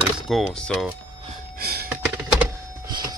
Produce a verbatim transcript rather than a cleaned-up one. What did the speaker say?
Let's go. So.